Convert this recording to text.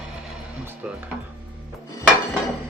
Ось так.